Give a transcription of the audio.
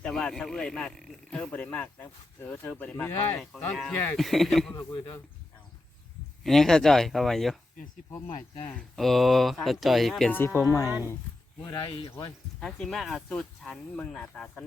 แต่ว่าถ้าเอื้อยมาก เธอบ่ได้มากนะ เออ เธอบ่ได้มากของใหญ่ของยาว ตอนเที่ยงจะพามาคุยเด้อ ยังสาวจ่อยเข้ามาอยู่ เปลี่ยนสีผมใหม่จ้า โอ้ สาวจ่อยเปลี่ยนสีผมใหม่ เมื่อใดอีก โอ้ย ฉันสิมาเอาชุดฉัน เบิ่งหน้าตาฉัน